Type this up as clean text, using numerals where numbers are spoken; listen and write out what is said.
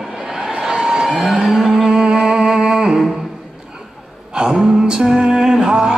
Hunting high.